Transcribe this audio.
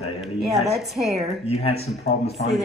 Yeah, that's hair. You had some problems finding.